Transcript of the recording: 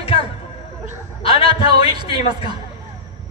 間、あなたを生きていますか。